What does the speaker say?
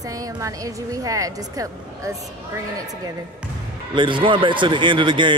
Same amount of energy we had just kept us bringing it together. Ladies, going back to the end of the game.